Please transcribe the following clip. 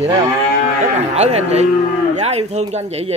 Chị thấy không? Rất là hở nha anh chị. Giá yêu thương cho anh chị gì.